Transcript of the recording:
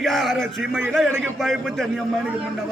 சீமையில எனக்கு பழுப்பு தண்ணி அம்மா எனக்கு முன்ன.